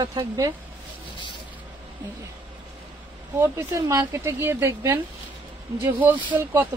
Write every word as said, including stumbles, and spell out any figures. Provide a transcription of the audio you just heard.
থাকবে। ফোর পিসের মার্কেটে গিয়ে দেখবেন যে হোলসেল কত।